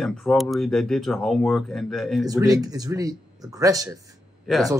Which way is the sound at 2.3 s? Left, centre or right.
Centre.